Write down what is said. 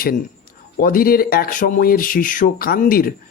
অধীরের এক সময়ের শিষ্য কান্দির।